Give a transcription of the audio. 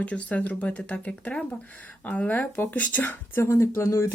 Хочу все зробити так, як треба, але поки що цього не планую.